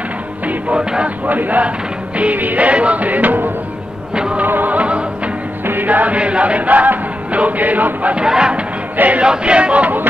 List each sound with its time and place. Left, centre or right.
0.7 s speech: right
1.2 s speech: right
2.1 s music: right
4.1 s music: right
4.5 s music: right
4.7 s music: right
8.2 s a sound: right
8.9 s choir: right
9.2 s a sound: right